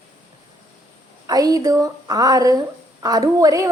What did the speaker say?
5, 6, 6:30.